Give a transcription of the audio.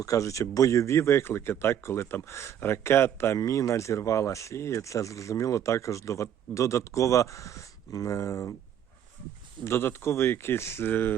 Кажучи, бойові виклики, так, коли там ракета, міна зірвалась, і це, зрозуміло, також додатковий якийсь.